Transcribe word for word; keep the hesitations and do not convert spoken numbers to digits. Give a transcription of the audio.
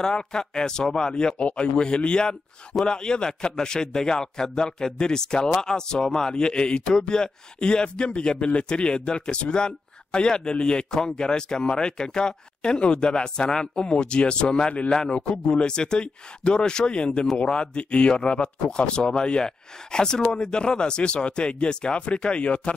Federaalka ee Soomaaliya oo ay weheliyaan walaacyada ka dhashay dagaalka dalka deriska la'a Soomaaliya ee Itoobiya iyo afgembiga militari ee dalka Suudaan ayaa dhaliyey Koongareeska Maraykanka inuu dabacsanaan u muujiya Somaliland oo ku guulaysatay doorashooyin dimuqraadi iyo nabad ku qabsoomaya. Xasilooni darrada sii socota ee Geeska Afrika iyo.